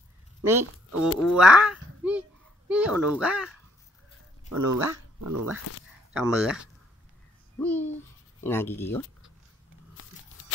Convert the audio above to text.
នេះអ៊ូអ៊ូអានេះនេះអូនូកាអូនូកាអូនូកាចង់មើលនេះណាគីគី។